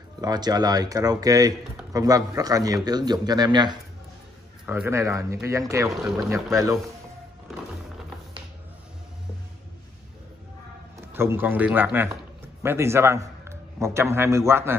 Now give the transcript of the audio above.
Lo chờ lời, karaoke, vân vân, rất là nhiều cái ứng dụng cho anh em nha. Rồi cái này là những cái dán keo từ bên Nhật về luôn. Thùng còn liên lạc nè, Made in Japan, 120W nè.